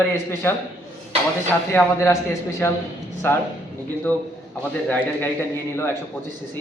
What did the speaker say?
Special আমাদের সাথে আমাদের আজকে স্পেশাল স্যার, উনি কিন্তু আমাদের রাইডার গাড়িটা নিয়ে নিল 125 সিসি।